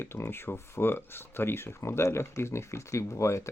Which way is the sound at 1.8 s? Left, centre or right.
Left.